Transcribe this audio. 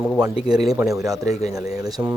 നമുക്ക് വണ്ടി കയറിയില്ലേ പണിയാവും രാത്രി ആയി കഴിഞ്ഞാൽ. ഏകദേശം.